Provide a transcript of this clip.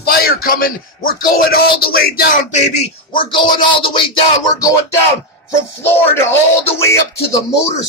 Fire coming. We're going all the way down, baby. We're going all the way down. We're going down from Florida all the way up to the Motor